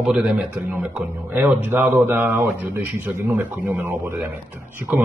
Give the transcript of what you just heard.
Potete mettere il nome e cognome. E oggi, da oggi ho deciso che il nome e cognome non lo potete mettere. Siccome